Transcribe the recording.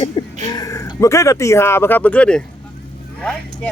เมื่อคืนก็ตี 5 บ่ครับ เมื่อคืนนี่